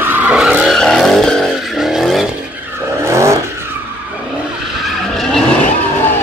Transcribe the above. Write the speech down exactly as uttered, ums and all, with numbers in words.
(no speech)